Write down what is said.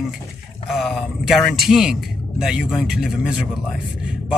Guaranteeing that you're going to live a miserable life.